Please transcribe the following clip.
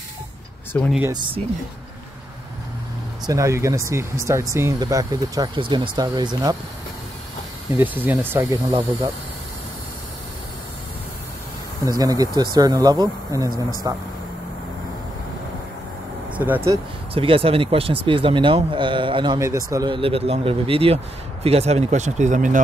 So when you guys see, so now you're going to see, you start seeing the back of the tractor is going to start raising up, and this is going to start getting leveled up, and it's going to get to a certain level and it's going to stop. So that's it. So if you guys have any questions, please let me know. I know I made this a little bit longer of a video. If you guys have any questions, please let me know.